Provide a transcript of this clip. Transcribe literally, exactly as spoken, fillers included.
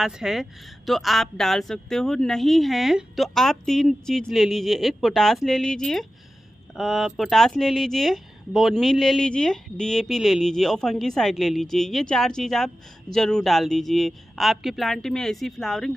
है तो आप डाल सकते हो, नहीं है तो आप तीन चीज़ ले लीजिए। एक पोटास ले लीजिए, पोटास ले लीजिए, बोनमील ले लीजिए, D A P ले लीजिए और फंगीसाइड ले लीजिए। ये चार चीज़ आप ज़रूर डाल दीजिए, आपके प्लांट में ऐसी फ्लावरिंग।